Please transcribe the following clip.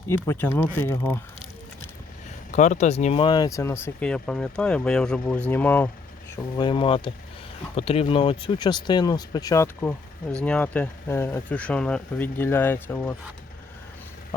І потягнути його. Карта знімається, наскільки я пам'ятаю, бо я вже був знімав, щоб виймати. Потрібно оцю частину спочатку зняти, оцю, що вона відділяється. От.